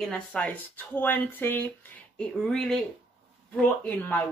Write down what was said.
In a size 20. It really brought in my